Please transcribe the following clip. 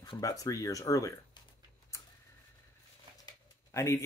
from about 3 years earlier. I need